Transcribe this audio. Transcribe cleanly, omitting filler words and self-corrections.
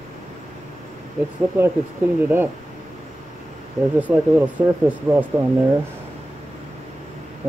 It's looked like it's cleaned it up. There's just like a little surface rust on there.